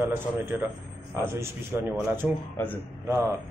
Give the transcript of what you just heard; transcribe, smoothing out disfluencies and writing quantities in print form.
समेटेर आज स्पिच गर्ने वाला छौँ। हजुर। र।